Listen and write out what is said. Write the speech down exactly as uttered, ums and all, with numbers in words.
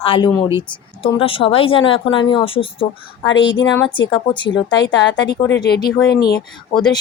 আলু মরিচ। তোমরা সবাই জানো এখন আমি অসুস্থ, আর এই দিন আমার চেক আপও ছিল, তাই তাড়াতাড়ি করে রেডি হয়ে নিয়ে ওদের।